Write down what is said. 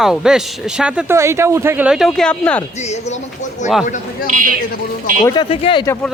বেশ, সাথে তো এইটাও উঠে গেল, এটাও কি আপনার? জি, এগুলো আমার ওইটা থেকে আমাদের এটা পর্যন্ত। ওইটা থেকে এটা পর্যন্ত।